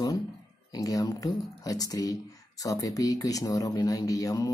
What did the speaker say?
1, இங்கே M2 H3. So அப்போ எப்படி ஈக்குவேஷன் வரும் அப்படின்னா இங்கே எம்.